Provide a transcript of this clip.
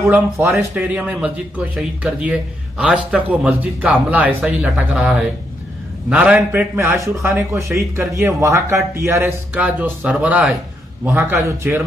Gudam forest area में मस्जिद को शहीद कर दिए, आज तक वो मस्जिद का हमला ऐसा ही लटक रहा है। नारायणपेट में आशूर खाने को शहीद कर दिए, वहां का टीआरएस का जो सरबरा है, वहां का जो चेयरमैन।